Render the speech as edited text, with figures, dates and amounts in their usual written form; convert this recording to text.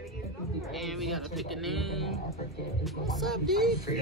And we gotta pick a name. What's up, dude?